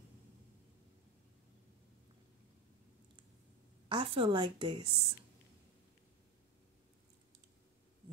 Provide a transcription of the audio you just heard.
I feel like this.